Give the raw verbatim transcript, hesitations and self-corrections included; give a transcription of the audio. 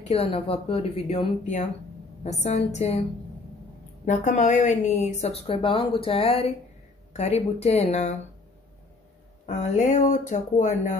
Kila ninavyo upload video mpya. Asante. Na kama wewe ni subscriber wangu tayari, karibu tena. Uh, leo takuwa na.